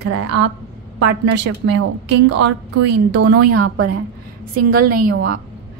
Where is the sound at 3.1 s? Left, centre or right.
Right.